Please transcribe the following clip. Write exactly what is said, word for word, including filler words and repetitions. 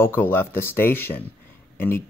Loco left the station, and he